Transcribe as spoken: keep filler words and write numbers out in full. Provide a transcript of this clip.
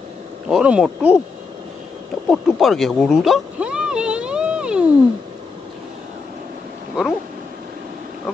और मोटू तो पोटू पर गया गुरु तो। गुरु।